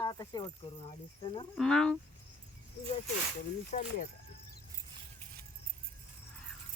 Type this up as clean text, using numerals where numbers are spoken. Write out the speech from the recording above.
आता शेवट करून आलीस तर ना. मग. तुझा शेवट करून मी चालली आता.